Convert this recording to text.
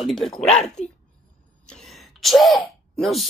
Per curarti. Cioè, non